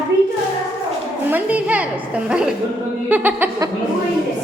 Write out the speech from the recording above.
મંદિર સારું છે તમારું.